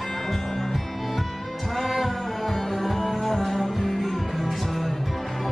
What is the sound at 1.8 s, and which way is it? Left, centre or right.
Music, centre.